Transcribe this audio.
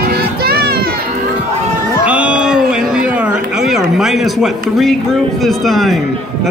Oh, and we are minus what, 3 groups this time.